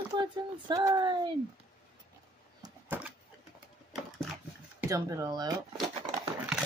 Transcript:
What's inside? Dump it all out.